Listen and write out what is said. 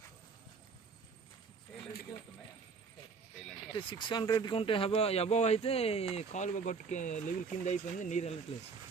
600 కంటే అబవ్ అయితే కాలువ గట్టు లెవెల్ కింద అయిపోయింది, నీరు వెళ్ళట్లేదు సార్.